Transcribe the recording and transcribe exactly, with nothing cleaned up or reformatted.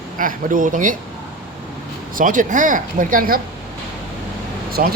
อ่ะ มาดูตรงนี้ สองเจ็ดห้า เหมือนกันครับ